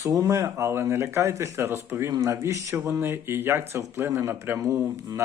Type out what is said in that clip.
Суми, але не лякайтеся, розповім, навіщо вони і як це вплине напряму на.